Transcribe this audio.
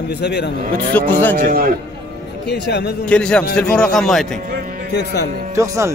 Bo'lsa beraman. 39danchi? Kelishamiz. Kelishamiz. Telefon raqamini ayting. 90. 90.